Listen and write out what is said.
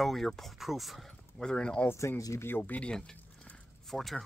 Know your proof, whether in all things ye be obedient. For to